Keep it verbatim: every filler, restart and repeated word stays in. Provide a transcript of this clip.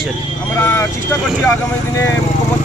আমরা চেষ্টা করছি আগামী দিনে মুখ্যমন্ত্রী।